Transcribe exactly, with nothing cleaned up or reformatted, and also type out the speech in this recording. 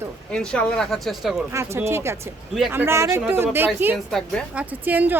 ইনশাআল্লাহ রাখার চেষ্টা করব। আচ্ছা, ঠিক আছে। দুই একটা আমরা আর একটু কালেকশন হয়তো বা প্রাইস দেখি। চেঞ্জ থাকবে। আচ্ছা, চেঞ্জ।